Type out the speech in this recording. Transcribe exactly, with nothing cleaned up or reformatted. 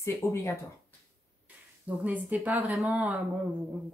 C'est obligatoire. Donc n'hésitez pas vraiment, euh, bon, on vous, on vous